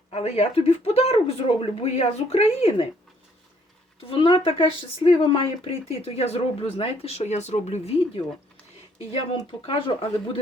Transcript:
Але я тобі в подарок зроблю, бо я з України. То вона така щаслива має прийти, то я зроблю, знаєте що, я зроблю відео, і я вам покажу, але буде.